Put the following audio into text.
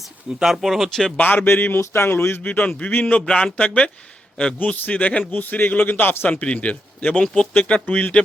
তারপর হচ্ছে Burberry, Mustang, Luis Vuitton, বিভিন্ন ব্র্যান্ড থাকবে। গুচ্ছি দেখেন, গুচ্ছির এগুলো কিন্তু আফসান প্রিন্টের এবং প্রত্যেকটা টুইলটে।